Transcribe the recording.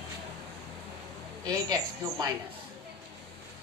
8x cube minus.